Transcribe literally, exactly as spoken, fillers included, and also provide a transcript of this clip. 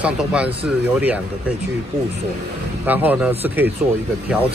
上通盘是有两个可以去固锁，然后呢是可以做一个调整。